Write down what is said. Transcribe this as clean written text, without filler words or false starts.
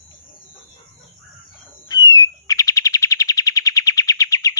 (no speech)